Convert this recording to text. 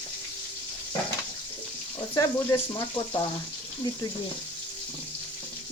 Оце буде смакота. І тоді.